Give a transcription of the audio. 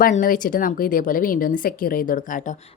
Bun വെച്ചിട്ട് നമുക്ക് ഇതേപോലെ വീണ്ടും ഒന്ന് സെക്യൂർ ചെയ്ത് കൊടുക്കാം കേട്ടോ.